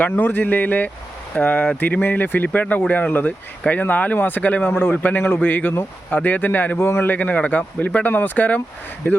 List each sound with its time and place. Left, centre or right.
0.0 s a man's voice: left